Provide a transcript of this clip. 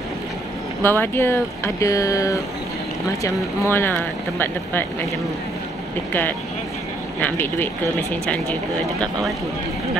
Bawah dia ada macam mall lah, tempat-tempat macam dekat nak ambil duit ke, mesin charger ke, dekat bawah tu.